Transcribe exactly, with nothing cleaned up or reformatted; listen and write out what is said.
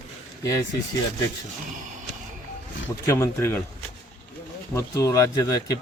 A I C C ಅಧ್ಯಕ್ಷರು, ಮುಖ್ಯಮಂತ್ರಿಗಳು ಮತ್ತು ರಾಜ್ಯದ ಕೆ.